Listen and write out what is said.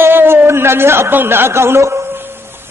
နတ်များအပေါင်း နတ်အကောင်တို့။